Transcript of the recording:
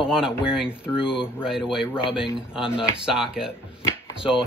Want it wearing through right away, rubbing on the socket. So